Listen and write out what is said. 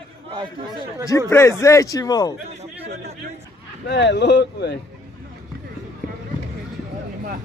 De presente, irmão. É louco, velho.